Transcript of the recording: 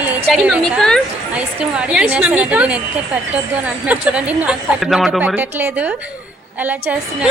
Daddy, మమ్మీకా? Ice cream వాడి తినేస్తానంటే నేను అయితే పెట్టొద్దు అని అంటున్నాడు. చూడండి, నాకు పెట్టమంటే పెట్టట్లేదు, ఎలా చేస్తున్నాడు.